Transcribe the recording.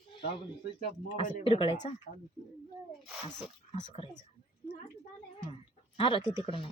असं पिरगळायचं, असं असं करायचं. अरे ते तिकडं नाही.